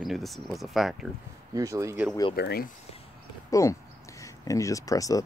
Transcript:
Knew this was a factor. Usually you get a wheel bearing, boom, and you just press the